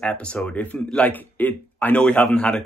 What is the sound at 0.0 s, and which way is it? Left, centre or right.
Speech, left.